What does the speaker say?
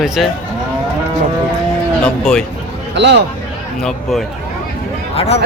হয়েছে? 90। হ্যালো। 90।